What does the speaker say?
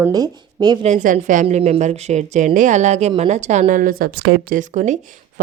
Me friends and family మెంబర్కి share చేయండి. అలాగే మన ఛానల్ను సబ్స్క్రైబ్ చేసుకుని.